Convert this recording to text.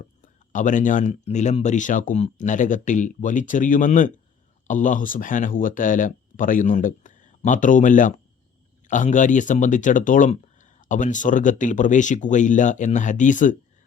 അവനെ ഞാൻ നിലംപരിശാക്കും, നരകത്തിൽ വലിച്ചെറിയുമെന്ന് അള്ളാഹു സുബ്ഹാനഹു വതആല പറയുന്നുണ്ട്. മാത്രവുമല്ല, അഹങ്കാരിയെ സംബന്ധിച്ചിടത്തോളം അവൻ സ്വർഗത്തിൽ പ്രവേശിക്കുകയില്ല എന്ന ഹദീസ്.